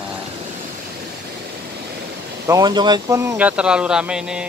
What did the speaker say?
Pengunjungnya pun nggak terlalu ramai ini.